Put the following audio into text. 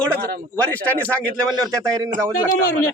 एवढंच वरिष्ठांनी सांगितलं म्हणल्यावर त्या तयारीने जावंच लागतं आम्हाला.